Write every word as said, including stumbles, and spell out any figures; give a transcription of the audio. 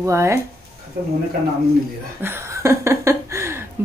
हुआ है, खत्म होने का नाम ही नहीं ले रहा।